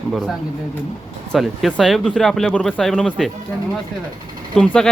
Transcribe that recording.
सांगितलंय त्यांनी. चालेल. हे साहेब दुसरे आपल्या बरोबर. साहेब, नमस्ते. नमस्ते साहेब. तुमचा काय?